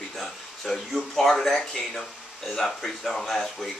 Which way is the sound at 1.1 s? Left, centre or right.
Centre.